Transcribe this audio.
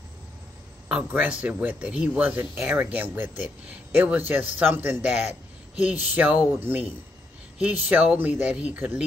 aggressive with it. He wasn't arrogant with it. It was just something that he showed me. He showed me that he could lead.